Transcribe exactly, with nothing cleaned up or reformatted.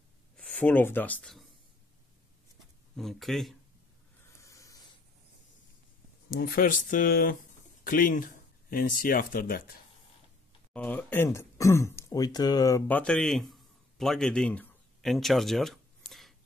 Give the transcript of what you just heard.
Full of dust. Okay. First uh, clean and see after that. Uh, and with uh, battery plugged in and charger.